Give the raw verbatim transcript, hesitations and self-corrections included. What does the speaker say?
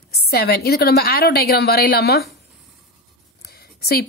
seven. இதுக்கு நம்ம ஆரோ diagram வரையலாமா? So.